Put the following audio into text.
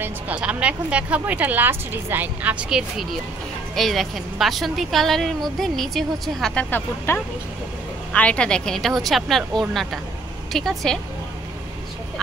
Orange colour. আমরা এখন দেখাবো এটা লাস্ট ডিজাইন আজকের ভিডিও। এই দেখেন বাসন্তী কালারের মধ্যে নিচে হচ্ছে হাতার কাপড়টা, আর এটা দেখেন এটা হচ্ছে আপনার ওড়নাটা, ঠিক আছে।